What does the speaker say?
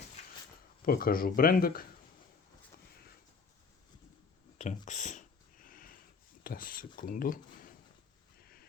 Покажу брендик. Так. Та секунду.